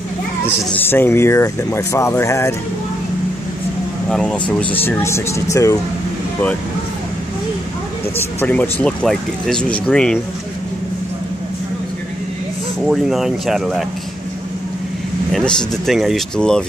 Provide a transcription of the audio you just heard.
This is the same year that my father had. I don't know if it was a Series 62, but that's pretty much looked like it. This was green. 49 Cadillac. And this is the thing I used to love.